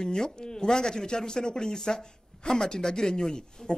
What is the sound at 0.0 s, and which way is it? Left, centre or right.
Speech, left.